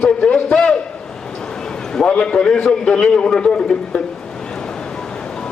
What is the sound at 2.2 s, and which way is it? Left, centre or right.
A man's voice, centre.